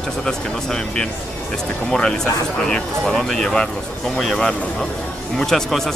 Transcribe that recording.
Muchas otras que no saben bien cómo realizar sus proyectos o a dónde llevarlos o cómo llevarlos, ¿no? Muchas cosas.